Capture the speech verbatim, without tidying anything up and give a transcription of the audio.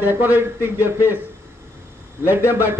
Decorating their face. Let them by.